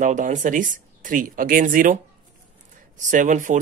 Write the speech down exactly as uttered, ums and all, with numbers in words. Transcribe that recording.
Now the answer is three. Again zero, seven four.